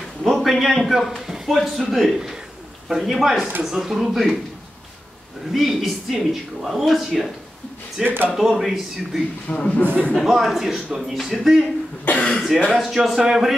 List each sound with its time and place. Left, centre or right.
0.2 s a man's voice: centre
5.5 s speech: centre
8.0 s speech: right
8.4 s speech: centre
9.5 s speech: left
10.2 s speech: centre
12.0 s cough: left
12.5 s speech: centre